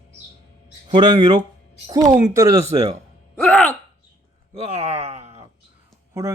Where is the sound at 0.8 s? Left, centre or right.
Centre.